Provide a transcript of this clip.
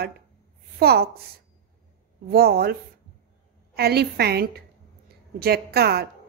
Fox, wolf, elephant, jackal.